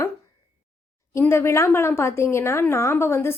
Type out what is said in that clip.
இந்த விளாம்பழம் பார்த்தீங்கன்னா நாம் வந்து